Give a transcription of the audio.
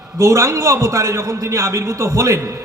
গৌরাঙ্গ অবতারে যখন তিনি আবির্ভূত হলেন,